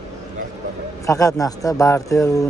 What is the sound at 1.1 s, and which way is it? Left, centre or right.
Speech, centre.